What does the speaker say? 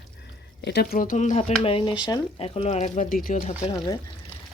এটা প্রথম ধাপের ম্যারিনেশন, এখনও আরেকবার দ্বিতীয় ধাপের হবে।